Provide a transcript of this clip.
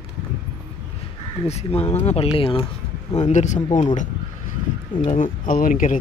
മ്യൂസിയമാണോ പള്ളിയാണോ? എന്തൊരു സംഭവമാണ് ഇവിടെ, എന്താണ് അതും എനിക്കറിയത്തില്ല.